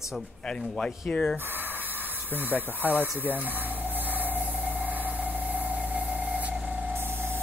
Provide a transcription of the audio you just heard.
So adding white here, just bringing back the highlights again.